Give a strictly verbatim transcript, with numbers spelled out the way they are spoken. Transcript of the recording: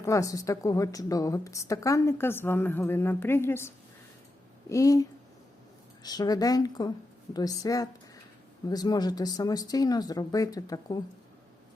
Клас ось такого чудового підстаканника. З вами Галина Пригріз. І швиденько до свят ви зможете самостійно зробити таку.